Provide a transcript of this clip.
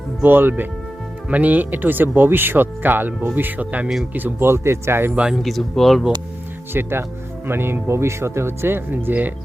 বলবে, মানে এটা হচ্ছে ভবিষ্যৎকাল। ভবিষ্যতে আমি কিছু বলতে চাই বা আমি কিছু বলবো, সেটা মানে ভবিষ্যতে হচ্ছে যে।